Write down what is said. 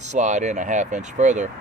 Slide in a half inch further.